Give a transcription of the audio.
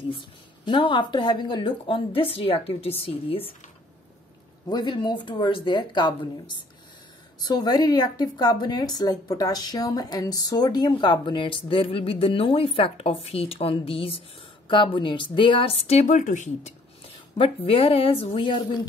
Now after having a look on this reactivity series, we will move towards their carbonates. So very reactive carbonates like potassium and sodium carbonates, there will be the no effect of heat on these carbonates. They are stable to heat. But whereas we are going